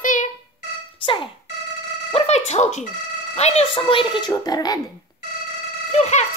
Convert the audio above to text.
Fair? Say, what if I told you I knew some way to get you a better ending? You'd have